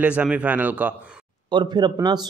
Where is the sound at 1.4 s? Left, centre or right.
Right.